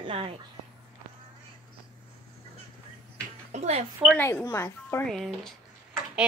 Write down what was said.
Fortnite. I'm playing Fortnite with my friends.